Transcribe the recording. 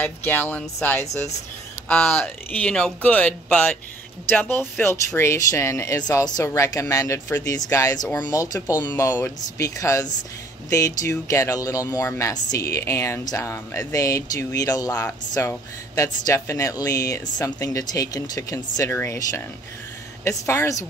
Gallon sizes, you know, good, but double filtration is also recommended for these guys, or multiple modes, because they do get a little more messy and they do eat a lot. So that's definitely something to take into consideration. As far as